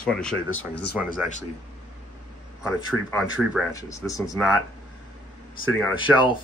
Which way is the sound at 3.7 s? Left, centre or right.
Centre.